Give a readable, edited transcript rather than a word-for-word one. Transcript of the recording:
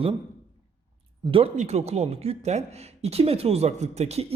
4 mikrokulonluk yükten 2 metre uzaklıktaki